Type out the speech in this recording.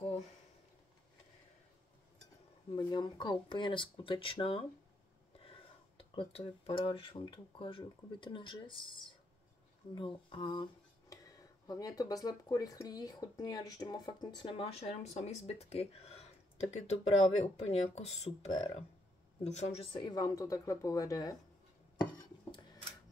Mňamka úplně neskutečná. Takhle to vypadá, když vám to ukážu, jakoby ten řez. No a hlavně je to bez lepku, rychlý, chutný a když doma fakt nic nemáš a jenom samý zbytky, tak je to právě úplně jako super. Doufám, že se i vám to takhle povede.